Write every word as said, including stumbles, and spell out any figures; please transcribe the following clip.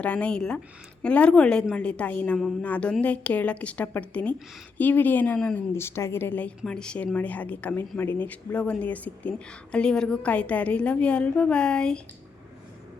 ಥರನೇ ಇಲ್ಲ. ಎಲ್ಲರಿಗೂ ಒಳ್ಳೇದು ಮಾಡಲಿ ತಾಯಿ ನಮ್ಮಮ್ಮನ, ಅದೊಂದೇ ಕೇಳೋಕ್ಕೆ ಇಷ್ಟಪಡ್ತೀನಿ. ಈ ವಿಡಿಯೋನ ನಿಮ್ಗೆ ಇಷ್ಟ ಆಗಿರೋ ಲೈಕ್ ಮಾಡಿ, ಶೇರ್ ಮಾಡಿ, ಹಾಗೆ ಕಮೆಂಟ್ ಮಾಡಿ. ನೆಕ್ಸ್ಟ್ ಬ್ಲಾಗೊಂದಿಗೆ ಸಿಗ್ತೀನಿ, ಅಲ್ಲಿವರೆಗೂ ಕಾಯ್ತಾ ಇರಿ. Love you all, bye.